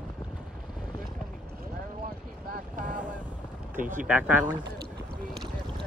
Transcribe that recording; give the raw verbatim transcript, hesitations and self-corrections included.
Everyone keep back paddling. Can you keep back paddling?